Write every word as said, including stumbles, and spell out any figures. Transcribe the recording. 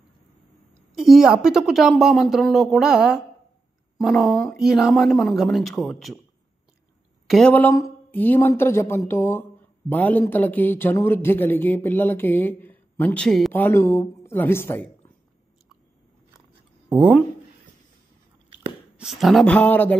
ఈ అపితకుచాంబా మంత్రంలో కూడా మనం ఈ నామాన్ని మనం గమనించుకోవచ్చు. కేవలం ఈ మంత్ర జపంతో బాలింతలకి చనువృద్ధి కలిగి పిల్లలకి మంచి పాలు లభిస్తాయి. ఓం స్తనభారద.